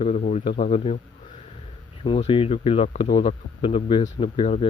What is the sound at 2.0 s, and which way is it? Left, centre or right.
A man's voice, centre.